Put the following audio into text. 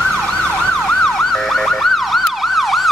(no speech)